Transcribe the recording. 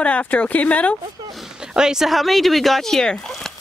After, okay, Meadow? Okay, so how many do we got here?